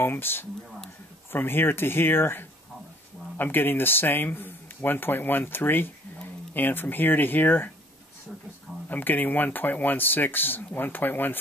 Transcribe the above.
Ohms. From here to here, I'm getting the same, 1.13, and from here to here, I'm getting 1.16, 1.15.